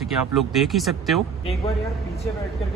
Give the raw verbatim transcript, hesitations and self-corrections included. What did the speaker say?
कि आप लोग देख ही सकते हो। एक बार यार पीछे बैठ कर।